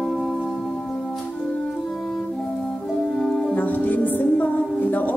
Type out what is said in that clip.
Nachdem Simba in der